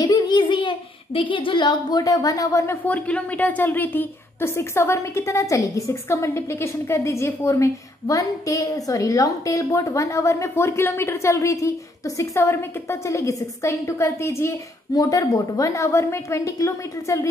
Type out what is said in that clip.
ये भी इजी है। देखिए जो लॉग बोट है 1 आवर में 4 किलोमीटर चल रही थी, तो 6 आवर में कितना चलेगी, 6 का मल्टीप्लीकेशन कर दीजिए 4 में। Long tail boat 1 hour में 4 किलोमीटर चल रही थी, तो 6 आवर में कितना चलेगी, 6 का इंटू कर दीजिए। Motor boat 1 our में 20 किलोमीटर चल रही।